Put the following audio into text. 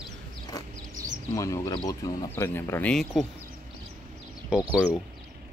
Manju ogrebotinu na prednjem braniku, pokoju.